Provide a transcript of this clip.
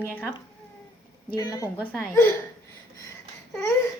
ไงครับ ยืนแล้วผมก็ใส่